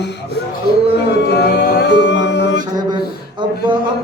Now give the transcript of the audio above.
আল্লাহ জনাব আব্দুল মান্নান সাহেবের আব্বা।